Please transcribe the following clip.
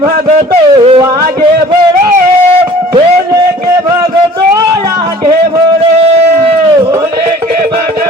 भगतो आगे बढ़ो, भोले के भगतो आगे बढ़ो। भोले के।